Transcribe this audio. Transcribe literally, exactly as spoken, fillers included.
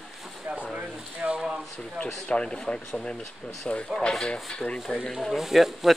Um, sort of just starting to focus on them as, as so part of our breeding program as well. Yeah, let's.